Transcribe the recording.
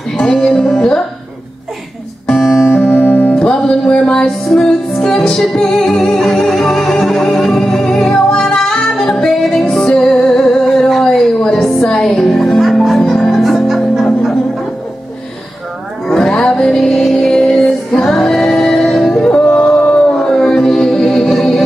Hanging up, bubbling where my smooth skin should be. When I'm in a bathing suit, oi, what a sight. Gravity is coming for me.